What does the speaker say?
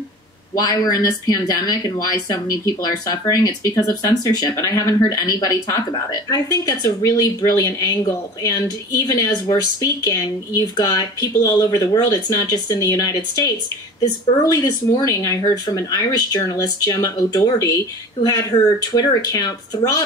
Why we're in this pandemic and why so many people are suffering, it's because of censorship. And I haven't heard anybody talk about it. I think that's a really brilliant angle. And even as we're speaking, you've got people all over the world. It's not just in the United States. This early this morning, I heard from an Irish journalist, Gemma O'Doherty, who had her Twitter account throttled.